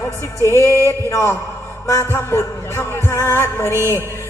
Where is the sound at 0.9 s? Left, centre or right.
Left.